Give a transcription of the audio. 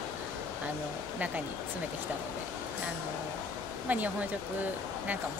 中に詰めてきたので、日本食なんかも。